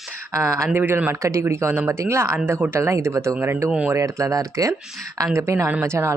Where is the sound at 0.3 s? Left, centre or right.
Right.